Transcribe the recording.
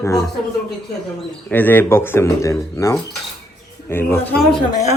এই যে এই বক্সের মধ্যে নাও, এই বক্স। সমস্যা নাই।